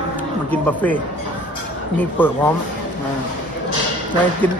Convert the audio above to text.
มากินบุฟเฟ่ต์ มีเฝอพร้อม ได้กิน